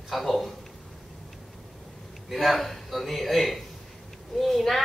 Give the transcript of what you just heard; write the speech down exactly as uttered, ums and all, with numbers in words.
ครับผม นี่นะนนนี่เอ้ย นี่หน้า